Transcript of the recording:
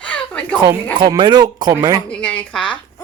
มัน ขม ยังไง ขมไหมลูก ขมไหม มันขมยังไงคะ?